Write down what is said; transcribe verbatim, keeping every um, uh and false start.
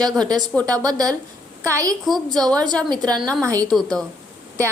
घटस्फोटाबद्दल काही खूप जवळच्या मित्रांना माहीत होतं.